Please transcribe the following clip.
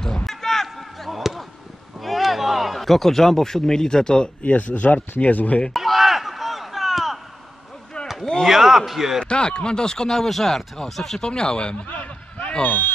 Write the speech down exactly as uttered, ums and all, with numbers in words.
Coco Jumbo w siódmej lidze to jest żart niezły. Ja pier... Tak, mam doskonały żart. O, sobie przypomniałem. O.